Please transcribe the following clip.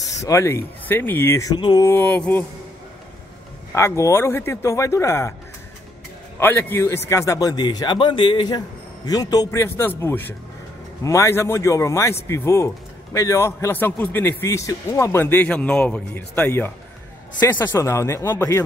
Olha aí, semi-eixo novo. Agora o retentor vai durar. Olha aqui esse caso da bandeja. A bandeja juntou o preço das buchas, mais a mão de obra, mais pivô, melhor relação custo-benefício, uma bandeja nova, guerreiros. Tá aí, ó. Sensacional, né? Uma barriga.